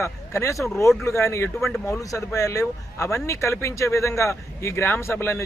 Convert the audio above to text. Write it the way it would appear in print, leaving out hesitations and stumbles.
కనీసం రోడ్లు కానీ ఎటువంటి మౌలిక సదుపాయాలు లేవు. అవన్నీ కల్పించే విధంగా ఈ గ్రామ సభలన్నీ.